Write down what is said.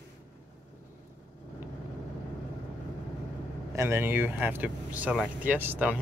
And then you have to select yes down